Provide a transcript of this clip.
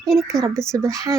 എനിക്ക് റബ്ബ് സുബ്ഹാനഹു.